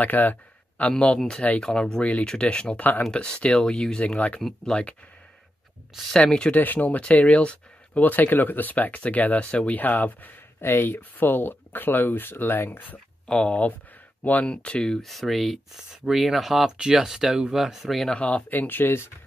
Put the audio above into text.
Like a modern take on a really traditional pattern, but still using like semi-traditional materials. But we'll take a look at the specs together. So we have a full closed length of 1, 2, 3, 3.5, just over 3.5 inches.